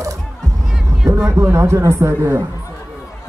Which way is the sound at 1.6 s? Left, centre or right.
Right.